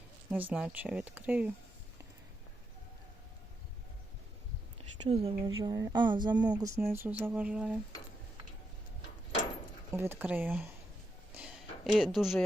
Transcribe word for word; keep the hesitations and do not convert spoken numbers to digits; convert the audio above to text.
Не знаю, чи я відкрию. Що заважає? А, замок знизу заважає. Відкрию. І дуже